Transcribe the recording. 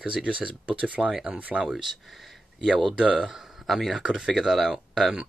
Because it just says butterfly and flowers. Yeah, well, duh. I mean, I could have figured that out.